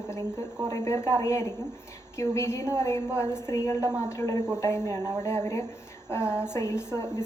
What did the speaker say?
അപ്പോൾ നിങ്ങൾക്ക് കുറേ പേർക്ക് അറിയായിരിക്കും, QBG എന്ന് പറയുമ്പോൾ അത് സ്ത്രീകളുടെ മാത്രമുള്ളൊരു കൂട്ടായ്മയാണ്. അവിടെ അവർ സെയിൽസ്